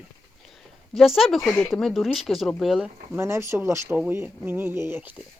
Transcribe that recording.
Для себе ходити ми доріжки зробили, мене все влаштовує, мені є як йти.